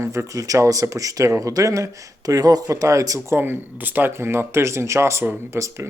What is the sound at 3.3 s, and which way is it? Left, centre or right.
Speech, right.